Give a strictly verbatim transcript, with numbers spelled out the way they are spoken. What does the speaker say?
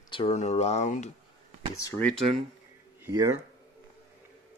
Turn around, it's written here.